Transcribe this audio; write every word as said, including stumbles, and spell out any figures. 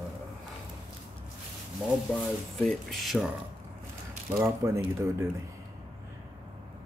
Mobile Vape Shop. Berapa ni kita order ni?